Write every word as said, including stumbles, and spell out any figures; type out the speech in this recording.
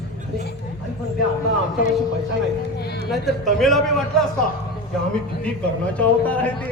अरे अरे पण ते आता आमच्यापाशी पैसा नाही, नाहीतर तमेला बी वाटला असता की आम्ही किती कर्णाचा अवतार आहे ते.